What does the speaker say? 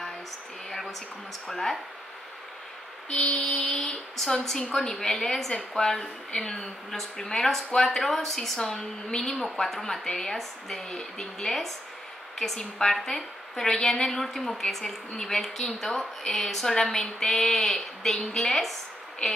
Algo así como escolar. Y son 5 niveles, del cual en los primeros 4 sí son mínimo 4 materias de inglés que se imparten, pero ya en el último, que es el nivel quinto, solamente de inglés.